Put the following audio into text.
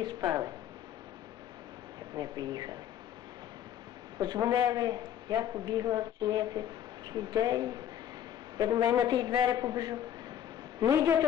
Спали, як ми приїхали. Подзвонили, я побігла вчинити, чи йде. Я думаю, на ті двері побіжу. Не йде.